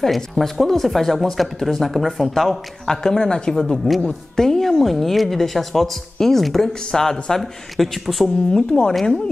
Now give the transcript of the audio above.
Diferença. Mas quando você faz algumas capturas na câmera frontal, a câmera nativa do Google tem a mania de deixar as fotos esbranquiçadas, sabe? Eu tipo sou muito moreno.